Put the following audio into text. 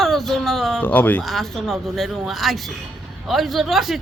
জন। হবেই। 8-9 জন এরকম আইসে ওই যে রসিদ।